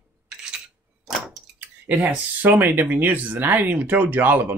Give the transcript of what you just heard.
It has so many different uses, and I haven't even told you all of them.